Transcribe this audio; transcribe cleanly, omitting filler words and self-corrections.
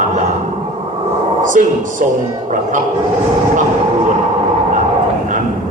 ดา ซึ่งทรงประทับคร่ำครวญอยู่ณที่นั้น